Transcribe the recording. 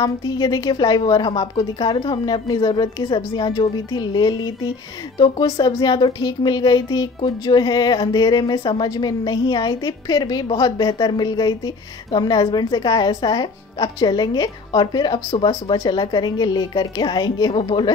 थी। ये देखिए फ्लाईओवर हम आपको दिखा रहे हैं। तो हमने अपनी ज़रूरत की सब्जियां जो भी थी ले ली थी। तो कुछ सब्जियां तो ठीक मिल गई थी, कुछ जो है अंधेरे में समझ में नहीं आई थी, फिर भी बहुत बेहतर मिल गई थी। तो हमने हस्बैंड से कहा ऐसा है अब चलेंगे और फिर अब सुबह सुबह चला करेंगे, ले कर के आएंगे। वो बोल रहे।